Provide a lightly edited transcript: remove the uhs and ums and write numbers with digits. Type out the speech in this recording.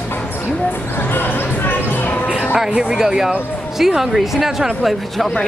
You ready? All right, here we go, y'all. She hungry. She not trying to play with y'all right